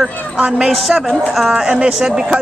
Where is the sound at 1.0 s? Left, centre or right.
Centre.